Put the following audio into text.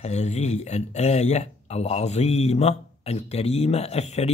هذه الآية العظيمة الكريمة الشريفة.